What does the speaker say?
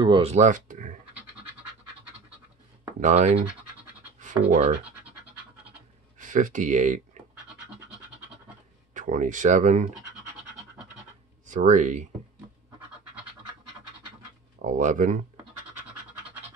Rows left. 9, 4, 58, 27, 3, 11,